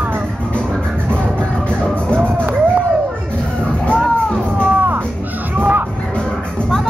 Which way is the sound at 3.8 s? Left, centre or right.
Left.